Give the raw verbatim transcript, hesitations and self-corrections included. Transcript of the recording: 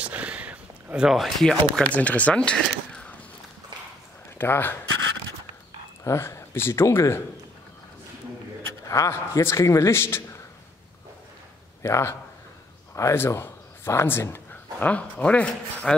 Also hier auch ganz interessant. Da, ja, ein bisschen dunkel. Ja, jetzt kriegen wir Licht. Ja, also Wahnsinn. Ja, oder?